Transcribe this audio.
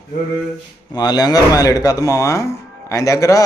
మా లింగారు మాలేడు పెద్ద మామ, ఆయన దగ్గర.